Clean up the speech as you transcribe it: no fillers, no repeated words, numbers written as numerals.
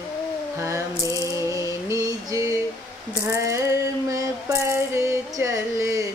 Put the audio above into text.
हमें निज धर्म पर चलना।